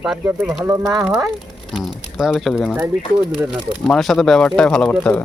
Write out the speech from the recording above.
যদি ভালো না হয় তাহলে চলবে না। তাহলে চলবে না তো। মানুষের সাথে ব্যবহারটাই ভালো করতে হবে।